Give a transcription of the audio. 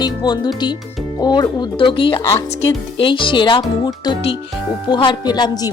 বন্ধুটি, ওর উদ্যোগেই আজকে এই সেরা মুহূর্তটি উপহার পেলাম।